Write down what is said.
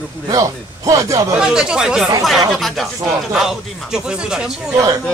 没有坏掉的，坏的就锁死，坏掉就把这然后就恢复到以前。对。